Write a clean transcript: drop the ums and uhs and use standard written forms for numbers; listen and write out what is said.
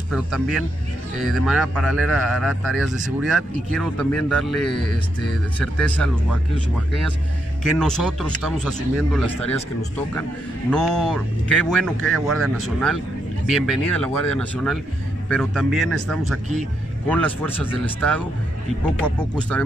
Pero también de manera paralela hará tareas de seguridad, y quiero también darle certeza a los oaxaqueños y oaxaqueñas que nosotros estamos asumiendo las tareas que nos tocan. No, qué bueno que haya Guardia Nacional, bienvenida la Guardia Nacional, pero también estamos aquí con las fuerzas del Estado y poco a poco estaremos.